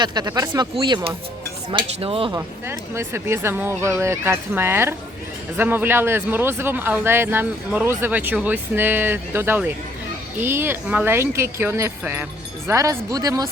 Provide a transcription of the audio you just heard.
Тепер смакуємо. Смачного. Ми собі замовили катмер. Замовляли з морозивом, але нам морозива чогось не додали. І маленьке кьонефе. Зараз будемо.